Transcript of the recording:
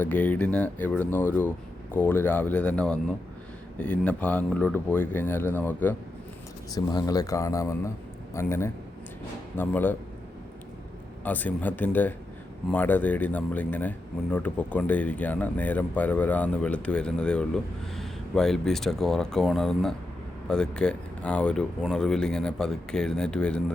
ഗൈഡിന് എവിടുന്നോ ഒരു കോള് രാവിലെ തന്നെ വന്നു, ഇന്ന ഭാഗങ്ങളിലോട്ട് പോയി കഴിഞ്ഞാൽ നമുക്ക് സിംഹങ്ങളെ കാണാമെന്ന്. അങ്ങനെ നമ്മൾ ആ സിംഹത്തിന്റെ മട തേടി നമ്മളിങ്ങനെ മുന്നോട്ട് പൊയ്ക്കൊണ്ടേയിരിക്കുകയാണ്. നേരം പരപരാന്ന് വെളുത്ത് വരുന്നതേ ഉള്ളൂ. വൈൽഡ് ബീസ്റ്റൊക്കെ ഉറക്കം ഉണർന്ന് പതുക്കെ ആ ഒരു ഉണർവിലിങ്ങനെ പതുക്കെ എഴുന്നേറ്റ് വരുന്നത്.